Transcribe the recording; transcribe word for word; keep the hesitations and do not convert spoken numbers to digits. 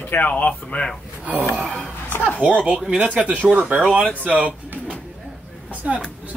Cal off the mount. Oh, it's not horrible. I mean, that's got the shorter barrel on it, so it's not. It's